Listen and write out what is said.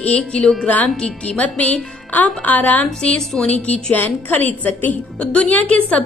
1 kilogram की कीमत में आप आराम से सोने की चैन खरीद सकते हैं। दुनिया के सब।